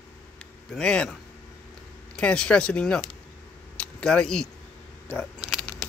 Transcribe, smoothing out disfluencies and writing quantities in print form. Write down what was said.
Banana. Can't stress it enough. Gotta eat. Got.